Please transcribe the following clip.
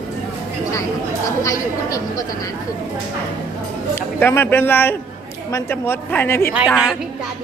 ใช่ค่ะก็คืออายุคุณติ๋มก็จะนานขึ้น แต่ไม่เป็นไร มันจะหมดภายในพริบตา ภายในพริบตา